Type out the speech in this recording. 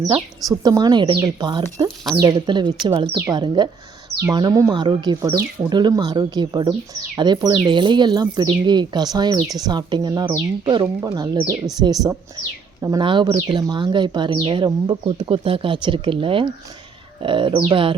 இருந்தால் சுத்தமான இடங்கள் பார்த்து அந்த இடத்துல வச்சு வளர்த்து பாருங்கள். மனமும் ஆரோக்கியப்படும், உடலும் ஆரோக்கியப்படும். அதே போல் இந்த இலைகள்லாம் பிடுங்கி கஷாயம் வச்சு சாப்பிட்டிங்கன்னா ரொம்ப ரொம்ப நல்லது, விசேஷம். நம்ம நாகபுரத்தில் மாங்காய் பாருங்கள், ரொம்ப கொத்து கொத்தாக காய்ச்சிருக்குல்ல, ரொம்ப.